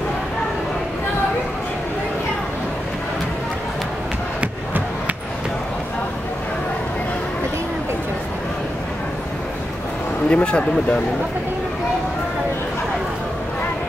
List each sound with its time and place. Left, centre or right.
10.3 s speech: left